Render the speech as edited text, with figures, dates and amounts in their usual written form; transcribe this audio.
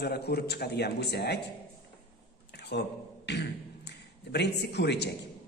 Ko'rib chiqadigan bo'lsak, xo'p, birinchisi ko'richak.